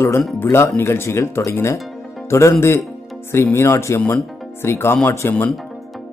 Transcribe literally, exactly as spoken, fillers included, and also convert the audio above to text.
விழா நிகழ்ச்சிகள் தொடங்கின. தொடர்ந்து ஸ்ரீ மீனாட்சி அம்மன், ஸ்ரீ காமாட்சி அம்மன்.